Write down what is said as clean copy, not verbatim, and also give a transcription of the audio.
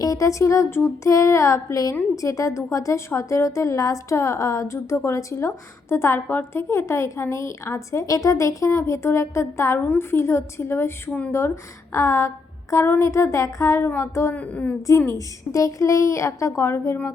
এটা ছিল যুদ্ধের প্লেন, যেটা 2017-তে লাস্ট যুদ্ধ করেছিল। তো তারপর থেকে এটা এখানেই আছে। এটা দেখে না ভেতরে একটা দারুণ ফিল হচ্ছিল, বেশ সুন্দর, কারণ এটা দেখার মতন জিনিস, দেখলেই একটা গর্বের মতো।